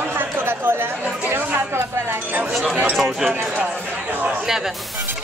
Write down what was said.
Have Coca-Cola. We don't have Coca-Cola. I told you. Never.